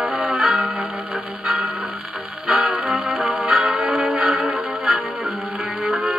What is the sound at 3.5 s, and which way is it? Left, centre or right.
Music, right.